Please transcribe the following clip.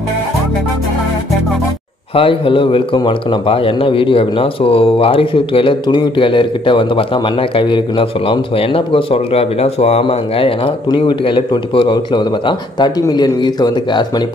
Hi hello welcome வணக்கம் நம்பா. என்ன வீடியோ அப்படின்னா, ஸோ வாரிசு ட்ரெய்லர் துணிவு ட்ரெய்லர்கிட்ட வந்து பார்த்தா மண்ணா கவி இருக்குன்னு சொல்லலாம். ஸோ என்ன பக்கம் சொல்கிறேன் அப்படின்னா, ஸோ ஆமாங்க, ஏன்னா துணிவு ட்ரெய்லர் 24 ஹவர்ஸில் வந்து பார்த்தா 30 மில்லியன் வியூஸை வந்து கிராஸ் பண்ணி.